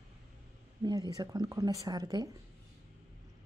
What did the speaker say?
Me avisa quando começar a arder.